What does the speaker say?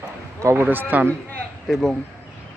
কবরস্থান এবং।